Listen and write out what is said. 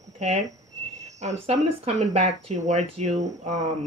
Okay? Someone is coming back towards you.